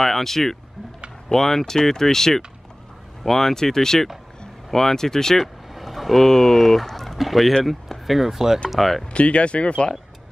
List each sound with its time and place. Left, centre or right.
0.0 s speech: centre
5.4 s vehicle: centre
6.2 s speech: centre
8.6 s speech: centre
9.1 s speech: left